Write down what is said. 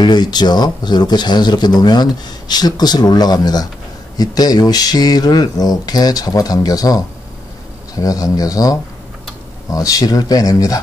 걸려 있죠. 그래서 이렇게 자연스럽게 놓으면 실끝을 올라갑니다. 이때 요 실을 이렇게 잡아당겨서 실을 빼냅니다.